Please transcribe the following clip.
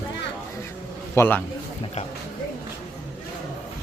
ฝรั่งนะครับ